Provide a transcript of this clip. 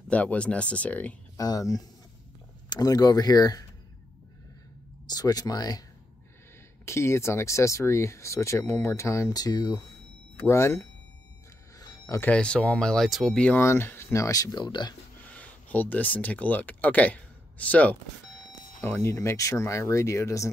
That was necessary. I'm going to go over here, switch my key. It's on accessory. Switch it one more time to run. Okay, so all my lights will be on. Now I should be able to hold this and take a look. Okay, so, oh, I need to make sure my radio doesn't